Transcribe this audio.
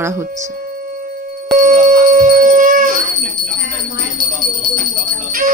হচ্ছে।